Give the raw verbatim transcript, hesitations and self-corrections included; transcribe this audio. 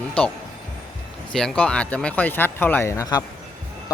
ตก เสียงก็อาจจะไม่ค่อยชัดเท่าไหร่นะครับ